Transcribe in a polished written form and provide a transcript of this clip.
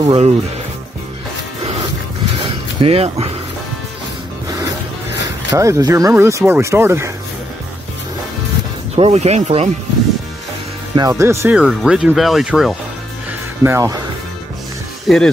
Road. Yeah. Guys, as you remember, this is where we started. It's where we came from. Now this here is Ridge and Valley Trail. Now, it is